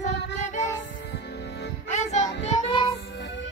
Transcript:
Op de West, en op de West.